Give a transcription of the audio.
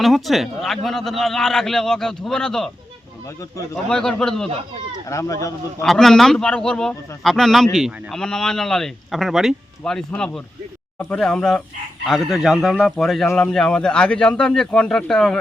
মনে হচ্ছে? রাখবে না তো, না রাখলে ওকে থুবে না তো, বয়কট করে দেবো তো। আপনার নাম? পারবো করবো। আপনার নাম কি? আমার নাম আইনাল আলী। আপনার বাড়ি? বাড়ি সোনাপুর। তারপরে আমরা আগে তো জানতাম না, পরে জানলাম যে আমাদের আগে জানতাম যে কন্ট্রাক্টর।